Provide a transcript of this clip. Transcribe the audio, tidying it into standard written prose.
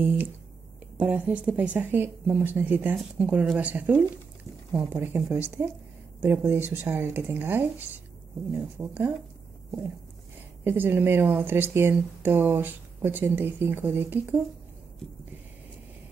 Y para hacer este paisaje vamos a necesitar un color base azul, como por ejemplo este, pero podéis usar el que tengáis. Uy, no enfoca. Bueno, este es el número 385 de Kiko.